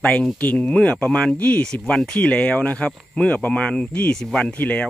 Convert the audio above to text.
แต่งกิ่งเมื่อประมาณ 20 วันที่แล้วนะครับ เมื่อประมาณ 20 วันที่แล้ว